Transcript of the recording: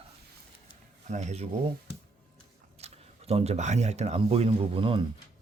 하나 해주고, 보통 이제 많이 할 때는 안 보이는 부분은.